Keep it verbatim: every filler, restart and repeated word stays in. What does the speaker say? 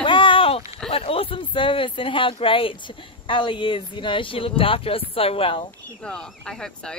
Wow, what awesome service and how great Ali is. You know, she looked after us so well. Oh, I hope so.